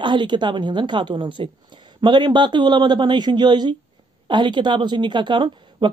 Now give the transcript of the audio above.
اہلِ کِتابن ہٕنٛزن خاتوٗنن سۭتۍ۔ مگر یِم باقٕے علماء دپان، نہ، یہِ چھُنہٕ جٲیزٕے اہلِ کِتابن سۭتۍ نکاح کرُن۔